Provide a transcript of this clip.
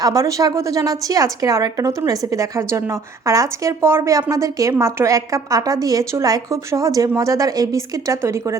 আবারও স্বাগত জানাচ্ছি আজকের আরও একটা নতুন রেসিপি দেখার জন্য। আর আজকের পর্বে আপনাদেরকে মাত্র 1 কাপ আটা দিয়ে চুলায় খুব সহজে মজাদার এই বিস্কিটটা তৈরি করে।